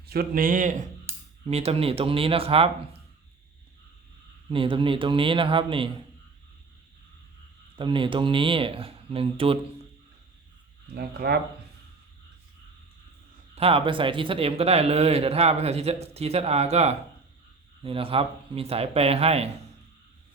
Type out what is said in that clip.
ชุดนี้ มีตำหนิตรงนี้นะครับ นี่ตำหนิตรงนี้นะครับนี่ ตำหนิตรงนี้หนึ่งจุด นะครับ ถ้าเอาไปใส่ TZM ก็ได้เลย แต่ถ้าเอาไปใส่ TZR ก็ นี่นะครับ มีสายแปรให้